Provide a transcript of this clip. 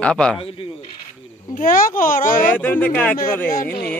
Apa? Nge kora. Ini.